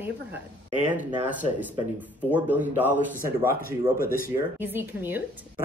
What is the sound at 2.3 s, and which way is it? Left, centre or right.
Speech, centre.